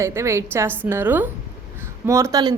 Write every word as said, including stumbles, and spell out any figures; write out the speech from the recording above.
అయితే వెయిట్ చేస్తున్నారు. ముహూర్తాలు.